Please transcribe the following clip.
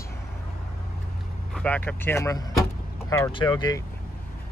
Backup camera, power tailgate.